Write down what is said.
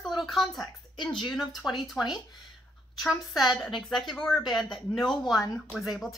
A little context. In June of 2020, Trump said an executive order ban that no one was able to